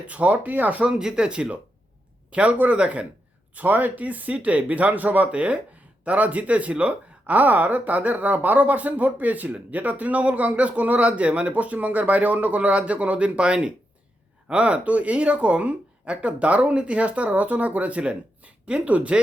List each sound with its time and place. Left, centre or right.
0.0 s speech: right
0.9 s speech: centre